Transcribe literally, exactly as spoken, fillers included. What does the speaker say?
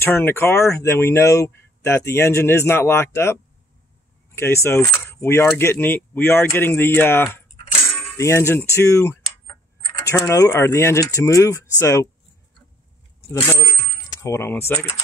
Turn the car, then we know that the engine is not locked up. Okay, so we are getting the, we are getting the, uh, the engine to turn over, or the engine to move. So the motor, hold on one second.